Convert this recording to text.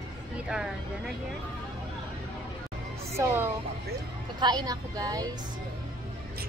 Eat our dinner here. So, kakain ako, guys.